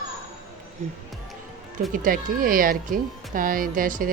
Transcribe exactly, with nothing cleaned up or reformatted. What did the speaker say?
টুকিটাকি এই আর কি। তাই দেশে।